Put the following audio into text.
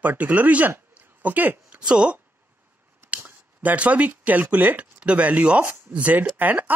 Particular region. Okay, so that's why we calculate the value of Z and